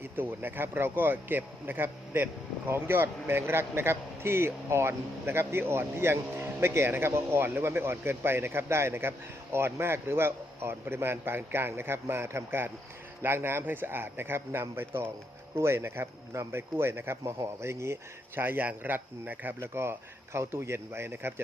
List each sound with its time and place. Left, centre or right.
0.0 s speech: right
18.3 s speech: right
19.5 s speech: right